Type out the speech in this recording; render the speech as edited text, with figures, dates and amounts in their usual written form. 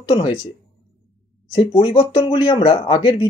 হয়েছে। সেই পরিবর্তনগুলি আমরা আগের।